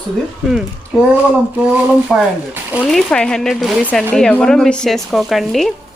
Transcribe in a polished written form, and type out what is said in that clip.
వస్తుంది. కేవలం కేవలం 500. ఓన్లీ ₹500 అండి. ఎవరు మిస్ చేసుకోకండి.